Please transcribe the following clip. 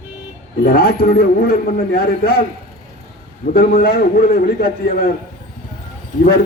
இந்த நாட்டினுடைய ஊழல் மன்னன் யார் என்றால் முதல் முதலாக ஊழலை வெளிக்காட்டியவர் இவர்.